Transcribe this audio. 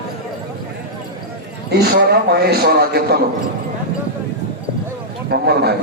ఈశ్వర మహేశ్వర గిత్తలు. బొమ్మలు.